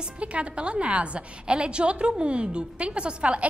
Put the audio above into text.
Explicada pela NASA. Ela é de outro mundo. Tem pessoas que falam, é